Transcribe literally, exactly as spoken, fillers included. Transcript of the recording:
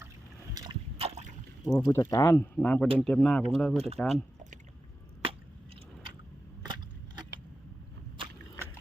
โอ้ผู้จัดการน้ำกระเด็นเต็มหน้าผมแล้วผู้จัดการ